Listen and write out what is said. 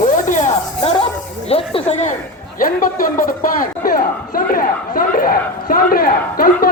ஓடிய நேரம் 8 second 89 point. சென்று சென்று சென்று.